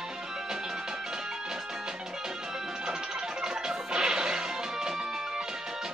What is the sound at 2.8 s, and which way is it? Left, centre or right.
Music, centre.